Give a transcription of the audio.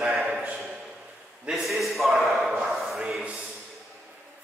Direction. This is called as what? Rays.